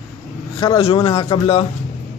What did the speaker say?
خرجوا منها قبل.